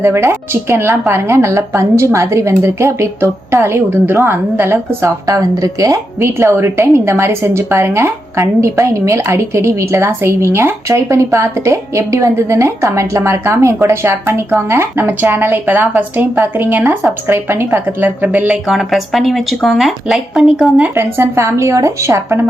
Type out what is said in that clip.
விட சிக்கன்லாம் பாருங்க, நல்லா பஞ்சு மாதிரி வந்திருக்கு. அப்படியே தொட்டாலே உதிர்ந்துரும், அந்த அளவுக்கு சாஃப்டா வந்திருக்கு. வீட்ல ஒரு டைம் இந்த மாதிரி செஞ்சு பாருங்க. கண்டிப்பா இனிமேல் அடிக்கடி வீட்ல தான் செய்வீங்க. ட்ரை பண்ணி பார்த்துட்டு எப்படி வந்ததுன்னு கமெண்ட்ல மறக்காம என் கூட ஷேர் பண்ணிக்கோங்க. நம்ம சேனலை இப்பதான் ஃபர்ஸ்ட் டைம் பாக்குறீங்கன்னா சப்ஸ்கிரைப் பண்ணி பக்கத்துல இருக்கிற பெல் ஐக்கானை பிரஸ் பண்ணி வச்சுக்கோங்க. லைக் பண்ணிக்கோங்க. ஃப்ரெண்ட்ஸ் அண்ட் ஃபேமிலியோட ஷேர் பண்ண.